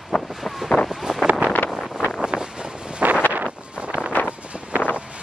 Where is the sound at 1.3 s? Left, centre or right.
Right.